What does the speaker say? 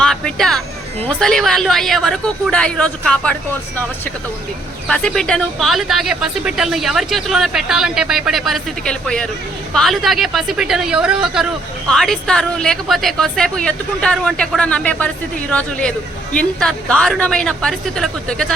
ఆ బిడ్డ ముసలి వాళ్ళు అయ్యే వరకు కూడా ఈరోజు కాపాడుకోవాల్సిన ఆవశ్యకత ఉంది. పసిబిడ్డను, పాలు తాగే పసిబిడ్డలను ఎవరి చేతిలోనే పెట్టాలంటే భయపడే పరిస్థితికి వెళ్ళిపోయారు. పాలు తాగే పసిబిడ్డను ఎవరో ఒకరు ఆడిస్తారు, లేకపోతే కొద్దిసేపు ఎత్తుకుంటారు అంటే కూడా నమ్మే పరిస్థితి ఈ రోజు లేదు. ఇంత దారుణమైన పరిస్థితులకు.